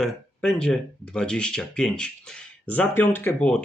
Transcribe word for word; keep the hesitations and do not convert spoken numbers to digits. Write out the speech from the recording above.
Będzie dwadzieścia pięć. Za piątkę było.